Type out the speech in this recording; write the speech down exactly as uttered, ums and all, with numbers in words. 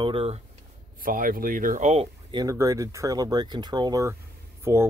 Motor, five liter. Oh, integrated trailer brake controller, four.